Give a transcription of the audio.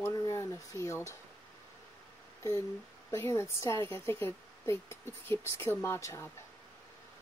Wandering around a field, and by hearing that static, I think we could just kill Machop.